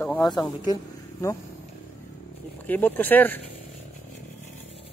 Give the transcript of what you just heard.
Kung asang bikil, no? Ipakibot ko, sir.